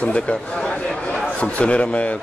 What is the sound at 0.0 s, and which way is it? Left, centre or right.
Speech, left.